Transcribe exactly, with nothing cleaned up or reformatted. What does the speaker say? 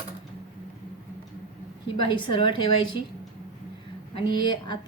ही बाही सरळ ठेवायची आणि हे आत.